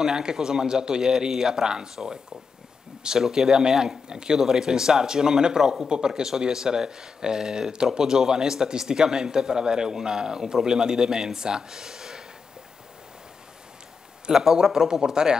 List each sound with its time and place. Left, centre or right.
0.0 s speech: centre
14.3 s speech: centre